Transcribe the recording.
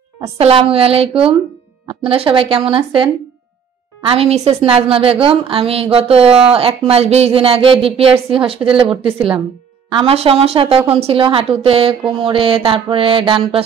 আসসালামু আলাইকুম, আপনারা সবাই কেমন আছেন? আমি মিসেস নাজমা বেগম। আমি গত 1 মাস 20 দিন আগে ডিপিআরসি হসপিটালে ভর্তি ছিলাম। আমার সমস্যা তখন ছিল হাঁটুতে, কোমরে, তারপরে ডান পাশে।